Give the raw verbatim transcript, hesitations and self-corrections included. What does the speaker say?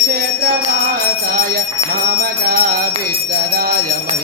క్షేత్రవాసాయ మామకాభీష్టదాయ.